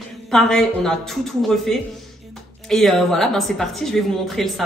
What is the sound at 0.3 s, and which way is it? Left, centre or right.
A woman's voice, centre.